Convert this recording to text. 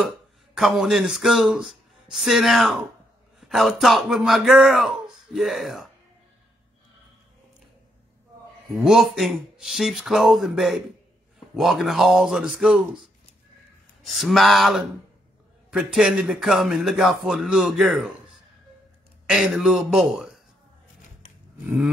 Come on in the schools, sit down, have a talk with my girls. Yeah. Wolf in sheep's clothing, baby. Walking the halls of the schools, smiling, pretending to come and look out for the little girls and the little boys.